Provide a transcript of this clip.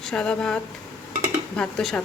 সাদা ভাত, ভাত তো সাদা।